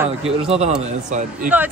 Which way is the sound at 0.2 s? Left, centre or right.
Centre.